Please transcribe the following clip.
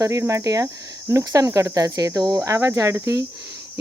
શરીર માટે આ નુકસાન કરતા છે. તો આવા ઝાડથી.